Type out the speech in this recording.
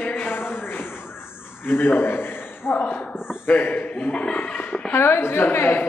You'll be all right. Hey. How do I zoom it?